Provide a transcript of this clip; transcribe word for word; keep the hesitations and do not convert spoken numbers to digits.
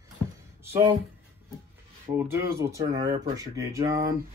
So what we'll do is we'll turn our air pressure gauge on.